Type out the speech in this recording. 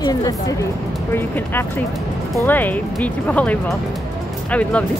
In the city where you can actually play beach volleyball. I would love to.